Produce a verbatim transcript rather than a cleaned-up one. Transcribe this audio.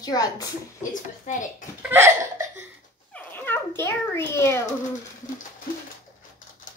Drugs. It's pathetic. How dare you?